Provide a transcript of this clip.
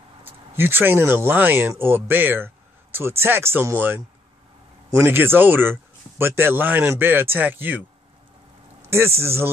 You training a lion or a bear to attack someone when it gets older, but that lion and bear attack you. This is hilarious.